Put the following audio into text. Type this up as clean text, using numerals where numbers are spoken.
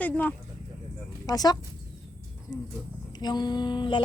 Mo. Pasok. Yung lalaki.